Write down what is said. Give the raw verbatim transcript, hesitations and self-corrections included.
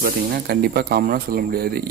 பார்த்தீங்கன்னா கண்டிப்பாக காமனாக சொல்ல முடியாது.